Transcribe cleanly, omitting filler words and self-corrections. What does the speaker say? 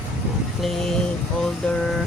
Clay, folder.